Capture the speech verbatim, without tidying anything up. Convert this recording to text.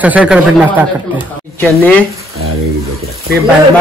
सही करो, फिर नाश्ता करते हैं। चने, ये।